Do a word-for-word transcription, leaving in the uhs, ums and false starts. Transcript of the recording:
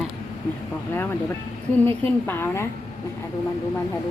นะบอกแล้วมันเดี๋ยวมันขึ้นไม่ขึ้นเปล่านะนะดูมันดูมันค่ะดู